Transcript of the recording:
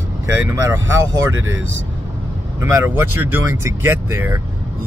Okay, no matter how hard it is, no matter what you're doing to get there,